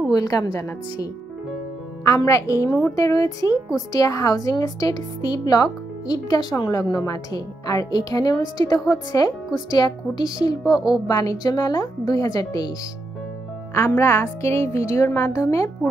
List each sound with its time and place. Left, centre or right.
0.1 s a woman's voice: centre
2.0 s a woman's voice: centre
13.7 s a woman's voice: centre